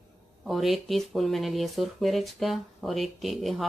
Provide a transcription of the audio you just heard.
और 1 टीस्पून मैंने लिया सुर्ख मिर्च का और 1।